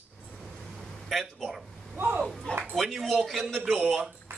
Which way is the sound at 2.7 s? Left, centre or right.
Centre.